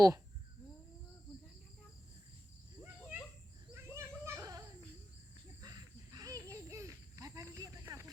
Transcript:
ไปไปไปเรียกไปหา